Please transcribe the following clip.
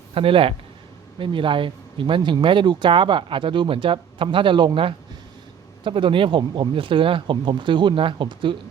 ท่านี้แหละ ไม่มีอะไร ถึงแม้จะดูกราฟอ่ะอาจจะดูเหมือนจะทำท่าจะลงนะ ถ้าเป็นตัวนี้ผมจะซื้อนะ ผมซื้อหุ้นนะ ผมซื้อ